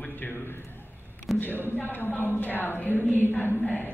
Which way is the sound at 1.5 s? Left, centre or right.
Right.